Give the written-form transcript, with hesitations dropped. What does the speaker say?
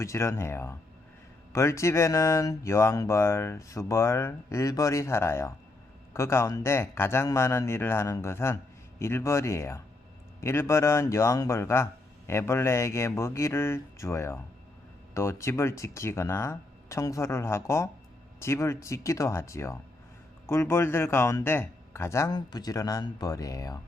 부지런해요. 벌집에는 여왕벌, 수벌, 일벌이 살아요. 그 가운데 가장 많은 일을 하는 것은 일벌이에요. 일벌은 여왕벌과 애벌레에게 먹이를 주어요. 또 집을 지키거나 청소를 하고 집을 짓기도 하지요. 꿀벌들 가운데 가장 부지런한 벌이에요.